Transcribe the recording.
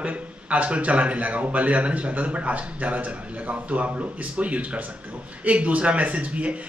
पे आजकल चलाने लगा हूँ, पहले ज़्यादा नहीं चलाता था बट आजकल ज़्यादा चलाने लगा हूँ, तो आप लोग इसको यूज कर सकते हो। एक दूसरा मैसेज भी है।